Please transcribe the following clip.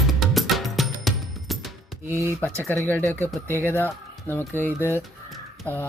ഈ പച്ചക്കറികളുടെയൊക്കെ പ്രത്യേകത നമുക്ക് ഇത്.